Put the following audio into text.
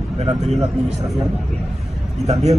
de la anterior administración y también.